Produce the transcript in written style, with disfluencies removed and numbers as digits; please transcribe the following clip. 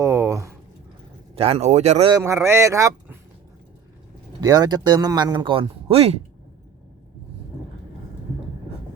จานโอจะเริ่มคันแรกครับ เดี๋ยวเราจะเติมน้ำมันกันก่อนเฮ้ย